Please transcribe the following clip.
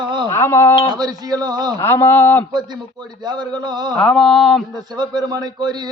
ஆமாம். தவரிசிகளும் ஆமாம். 33 கோடி தேவர்களும் ஆமாம். இந்த சிவபெருமானை கோரி.